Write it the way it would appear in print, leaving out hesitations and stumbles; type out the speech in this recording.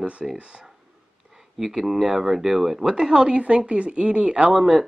Indices. You can never do it. What the hell do you think these ED element